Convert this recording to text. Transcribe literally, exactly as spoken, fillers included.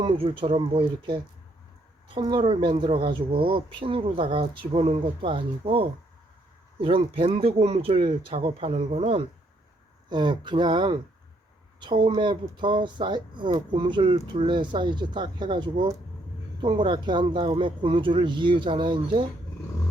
고무줄처럼 뭐 이렇게 터널을 만들어 가지고 핀으로다가 집어넣은 것도 아니고, 이런 밴드 고무줄 작업하는 거는 예, 그냥 처음에부터 사이, 어, 고무줄 둘레 사이즈 딱 해가지고 동그랗게 한 다음에 고무줄을 이으잖아요, 이제.